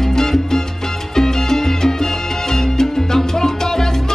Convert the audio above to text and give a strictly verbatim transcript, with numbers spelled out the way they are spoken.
Tan pronto ves.